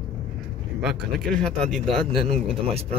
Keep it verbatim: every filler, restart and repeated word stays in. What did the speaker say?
Bem bacana que ele já tá de idade, né? Não aguenta mais pra